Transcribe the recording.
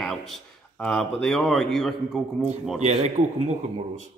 Scouts, but they are, you reckon, Gorkamorka models? Yeah, they're Gorkamorka models.